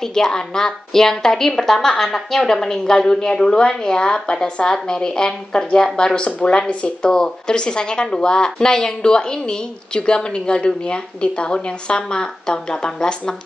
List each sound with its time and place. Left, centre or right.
0.1 s a woman's voice: centre